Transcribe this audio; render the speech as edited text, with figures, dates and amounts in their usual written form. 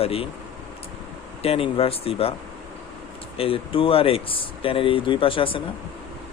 পারি, tan inverse দিবা। এই যে টু আর এক্স, ট্যানের এই দুই পাশে আছে না?